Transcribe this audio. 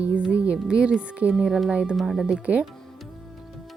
Easy, heavy risk ಏನಿರಲ್ಲ ಇದು ಮಾಡೋದಕ್ಕೆ.